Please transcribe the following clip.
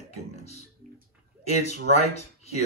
Goodness. It's right here.